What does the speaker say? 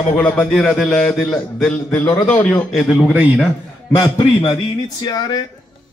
Con la bandiera dell'oratorio e dell'Ucraina, ma prima di iniziare.